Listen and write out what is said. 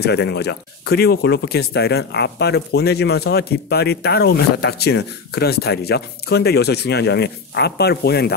가 되는 거죠. 그리고 골로프킨 스타일은 앞발을 보내주면서 뒷발이 따라오면서 딱 치는 그런 스타일이죠. 그런데 여기서 중요한 점이 앞발을 보낸다.